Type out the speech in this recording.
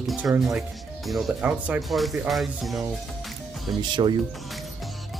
You can turn, like, you know, the outside part of your eyes, you know. Let me show you.